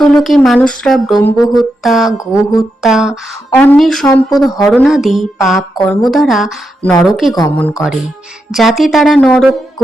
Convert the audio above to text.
লোকে মানুষরা ব্রহ্মহত্যা, গোহত্যা, অন্যের সম্পদ হরণাদি পাপ কর্ম দ্বারা নরকে গমন করে, যাতে তারা নরক।